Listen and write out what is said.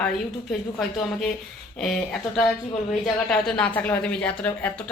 আর YouTube Facebook হয়তো আমাকে এতটা কি বলবো, এই জায়গাটা হয়তো না থাকলে হয়তো আমি এতটা এতটা।